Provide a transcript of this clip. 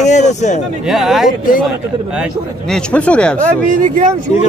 Ya aytdim. Nechi pul so'rayapsiz? Meniki ham shu.